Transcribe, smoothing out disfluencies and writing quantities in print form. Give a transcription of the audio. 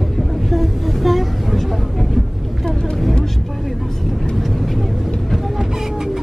Bouge pas, non, s'il te plaît.